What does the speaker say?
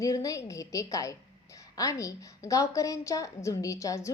निर्णय घेते काय? आणि गावकऱ्यांच्या झुंडीच्या.